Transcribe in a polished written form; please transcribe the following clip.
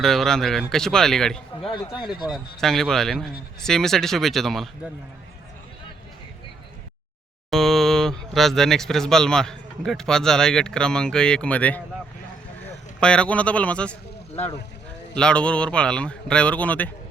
Driver Andhalkar. कशी पळाली गाडी? गाडी चांगली पळाली. चांगली पळाली ना? सेमीसाठी शुभेच्छा तुम्हाला. धन्यवाद. राजधानी एक्सप्रेस बलमा गटपास झालाय गट क्रमांक 1मध्ये. पायरा कोण होता बलमाचाच? लाडू. लाडू बरोबर पळाला ना? ड्रायव्हर कोण होते?